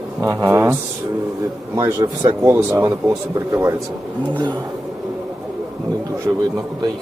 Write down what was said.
Тобто майже все колесо в мене повністю перекривається. Не дуже видно, куди.